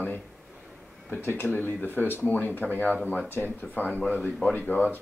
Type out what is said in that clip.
Particularly the first morning coming out of my tent to find one of the bodyguards.